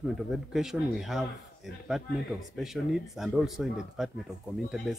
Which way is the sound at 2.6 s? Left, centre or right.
Centre.